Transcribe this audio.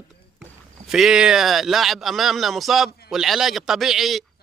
في لاعب امامنا مصاب والعلاج الطبيعي.